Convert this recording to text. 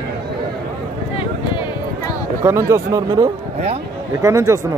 ఎక్కడి నుంచి వస్తున్నారు మీరు? ఎక్కడి నుంచి వస్తున్నారు?